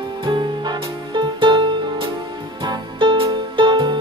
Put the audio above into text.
(no speech)